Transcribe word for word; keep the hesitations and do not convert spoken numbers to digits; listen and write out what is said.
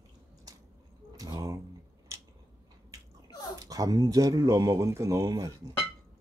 아, 감자를 넣어 먹으니까 너무 맛있네.